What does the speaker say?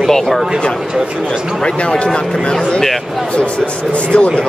Ballpark. Yeah. Right now I cannot comment on this. Yeah. So it's still in development.